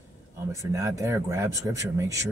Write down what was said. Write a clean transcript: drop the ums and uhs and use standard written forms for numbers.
If you're not there, grab scripture. Make sure